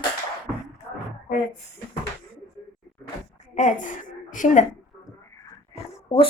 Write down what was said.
Evet. Evet. Şimdi. O